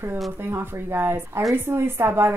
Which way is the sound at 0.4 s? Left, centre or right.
Right.